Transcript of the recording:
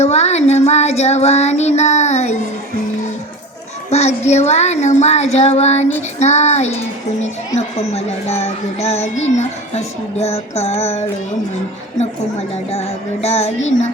भाग्यवान माझ्या वाणी नाही कुणी, भाग्यवान माझ्या वाणी नाही कुणी. नको मला डाग दागिना, असू द्या काळ मणी. नको मला डाग दागिना.